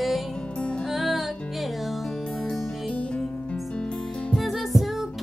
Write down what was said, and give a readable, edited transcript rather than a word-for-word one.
A gambler needs is a suitcase.